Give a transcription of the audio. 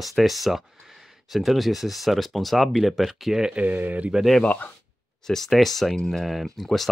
Stessa, sentendosi stessa responsabile perché rivedeva se stessa in questa.